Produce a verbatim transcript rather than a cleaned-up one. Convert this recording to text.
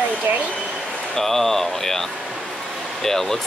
Really dirty. Oh, yeah. Yeah, it looks